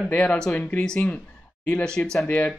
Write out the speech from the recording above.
They are also increasing dealerships and they are